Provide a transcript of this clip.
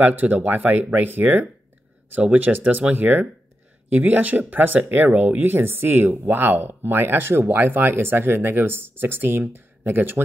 Back to the Wi-Fi right here. So which is this one here. If you actually press the arrow, you can see, wow, my actual Wi-Fi is actually negative 16, negative